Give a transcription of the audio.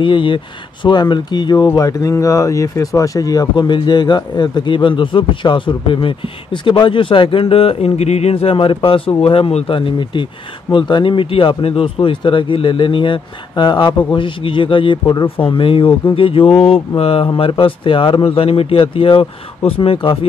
ये 100 ml की जो वाइटनिंग का ये फेस वाश है, ये आपको मिल जाएगा तकरीबन 250 रुपये में। इसके बाद जो सेकंड इंग्रेडिएंट्स है हमारे पास वो है मुल्तानी मिट्टी। मुल्तानी मिट्टी आपने दोस्तों इस तरह की ले लेनी है। आप कोशिश कीजिएगा ये पाउडर फॉर्म में ही हो, क्योंकि जो हमारे पास तैयार मुल्तानी मिट्टी आती है उसमें काफ़ी।